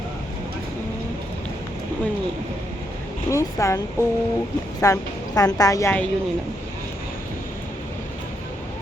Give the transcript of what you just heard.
มื้อนี้ มีศาลปู่ศาลตายายอยู่นี่นะ